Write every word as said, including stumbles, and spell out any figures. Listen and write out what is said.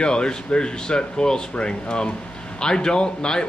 Go. There's, there's your set coil spring. Um, I don't night